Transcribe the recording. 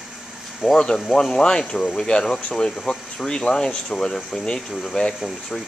more than one line to it. We got hooks so we can hook three lines to it if we need to, to vacuum three